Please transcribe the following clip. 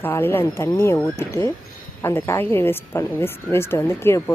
காலையில் அந்த தண்ணியை ஊற்றிட்டு அந்த காய்கறி வேஸ்ட்டை வந்து கீழே.